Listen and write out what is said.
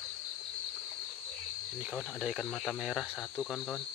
Ini kawan, ada ikan mata merah satu kawan-kawan.